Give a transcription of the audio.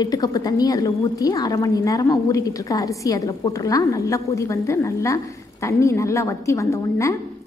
8 cup தண்ணி அதில் ஊற்றி அரை மணி நேரமாக ஊறிக்கிட்டு இருக்க அரிசி அதில் போட்டுடலாம். நல்லா கொதி வந்து நல்லா தண்ணி நல்லா வற்றி வந்த உடனே.